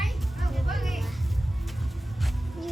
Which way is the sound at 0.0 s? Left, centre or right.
Centre.